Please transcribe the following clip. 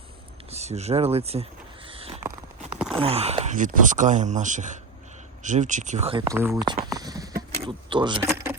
Всі жерлиці. Відпускаємо наших живчиків, хай пливуть. Тут теж.